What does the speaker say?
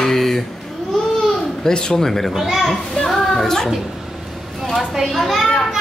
Dar este și la noi merendă, nu? Da, este și la noi. Nu, asta e.